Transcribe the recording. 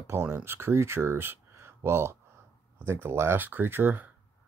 Opponent's creatures. Well, I think the last creature.